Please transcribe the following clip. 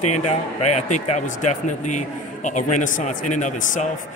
Stand out, right? I think that was definitely a renaissance in and of itself.